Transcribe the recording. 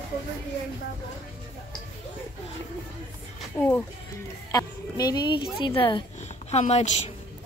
Over here in bubble. Oh, maybe you can see the how much.